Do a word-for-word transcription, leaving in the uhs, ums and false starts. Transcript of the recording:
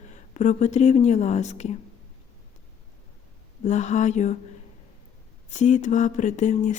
про потрібні ласки. Благаю ці два придивні.